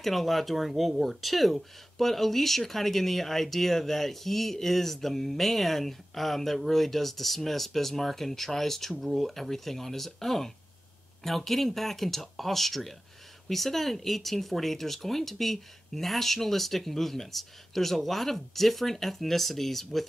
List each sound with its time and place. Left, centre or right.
0.0 s speech: centre